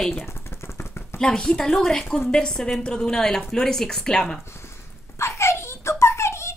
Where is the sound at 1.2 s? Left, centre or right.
Centre.